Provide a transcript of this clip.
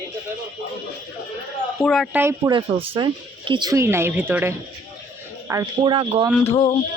পুরাটাই পুড়ে ফেলছে, কিছুই নাই ভিতরে। আর পুরা গন্ধ।